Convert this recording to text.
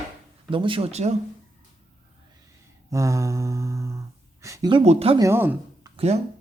너무 쉬웠죠? 아, 이걸 못하면 그냥.